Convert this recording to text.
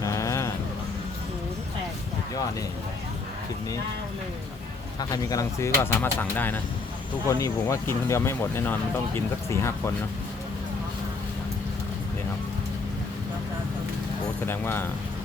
สุดยอดนี่คลิปนี้ ถ้าใครมีกำลังซื้อก็สามารถสั่งได้นะ ทุกคนนี่ผมว่ากินคนเดียวไม่หมดแน่นอน มันต้องกินสัก4-5 คนเนาะนี่ครับโอ้แสดงว่า